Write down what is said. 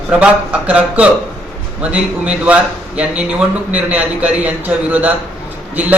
प्रभाग 11 क मधील उमेदवार यांनी निवडणूक निर्णय अधिकारी यांच्या विरोधात जिल्हा.